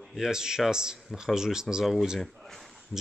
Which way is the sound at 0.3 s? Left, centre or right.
Centre.